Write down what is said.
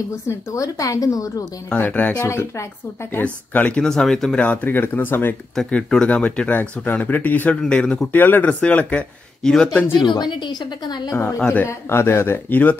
ഒരു പാന്റ് 100 രൂപയാണ്. അതെ, track suit. Track സൂട്ടൊക്കെ കളിക്കുന്ന സമയത്തും രാത്രി കിടക്കുന്ന സമയത്തൊക്കെ ഇട്ട് കൊടുക്കാൻ പറ്റിയ ട്രാക്ക് സൂട്ടാണ്. പിന്നെ ടീഷർട്ട് ഉണ്ടായിരുന്നു. കുട്ടികളുടെ ഡ്രസ്സുകളൊക്കെ 25 രൂപ. ടീഷർട്ടൊക്കെ നല്ല അതെ അതെ അതെ.